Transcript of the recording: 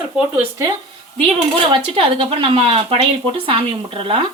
போட்டு வச்சுட்டு தீபம் பூரா வச்சுட்டு அதுக்கப்புறம் நம்ம படையல் போட்டு சாமி கும்பிட்டுறலாம்.